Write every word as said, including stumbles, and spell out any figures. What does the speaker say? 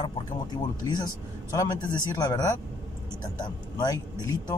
Por qué motivo lo utilizas. Solamente es decir la verdad y tan tan. No hay delito.